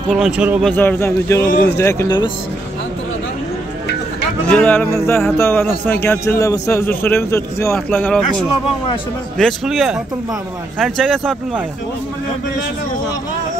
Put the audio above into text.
Qo'rg'on chorva bozoridan videorolikimizni yakunlaymiz. Videolarimizda xato va nuqson kamchiliklar bo'lsa uzr so'raymiz, o'tkazgan vaqtlarga rozi bo'ling. Nechi pulga? Sotilmadi mana. Qanchaga sotilmadi? 10 million 500 ga.